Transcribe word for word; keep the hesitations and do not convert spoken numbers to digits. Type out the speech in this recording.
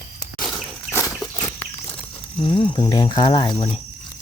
อืมผึ่งแดงขาลายบ่นี่